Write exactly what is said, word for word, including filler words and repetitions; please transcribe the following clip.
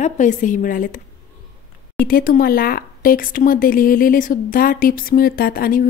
पैसेही मिळालेत. इथे तुम्हाला टेक्स्टमध्ये लिहिलेले सुद्धा टिप्स मिळतात आणि.